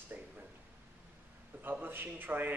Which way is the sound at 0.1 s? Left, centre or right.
Right.